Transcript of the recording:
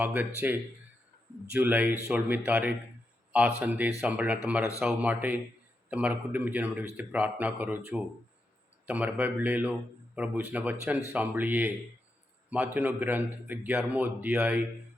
સ્વાગત છે. જુલાઈ 16મી તારીખ આ સંદેશ સાંભળનાર તમારા સૌ માટે, તમારા કુટુંબીજનો માટે વિશે પ્રાર્થના કરું છું. તમારા બાઇબલ લઈ લો, પ્રભુ ઈસુના વચન સાંભળીએ. માથ્થીનો ગ્રંથ 11મો અધ્યાય.